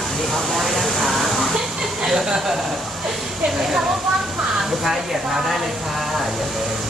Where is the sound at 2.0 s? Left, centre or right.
Centre.